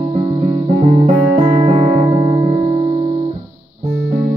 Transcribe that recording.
(no speech)